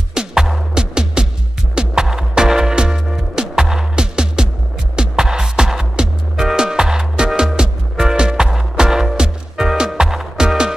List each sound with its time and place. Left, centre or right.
0.1 s music: centre